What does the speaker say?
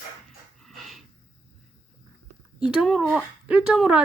2점으로 1점으로.